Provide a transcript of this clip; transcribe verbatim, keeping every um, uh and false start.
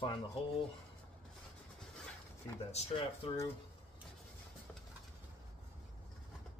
Find the hole, feed that strap through.